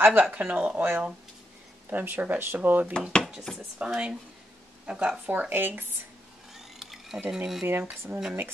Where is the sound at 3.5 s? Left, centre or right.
Centre.